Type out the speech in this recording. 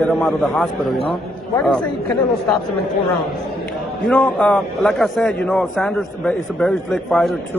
Get him out of the hospital, you know. Why do you say Canelo stops him in 4 rounds? You know, like I said, you know, Saunders is a very slick fighter too.